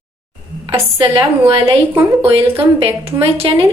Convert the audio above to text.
আসসালামু আলাইকুম, welcome back to my channel.